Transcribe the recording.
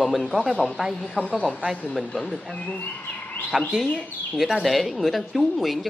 Mình có cái vòng tay hay không có vòng tay thì mình vẫn được an vui. Thậm chí người ta để người ta chú nguyện cho.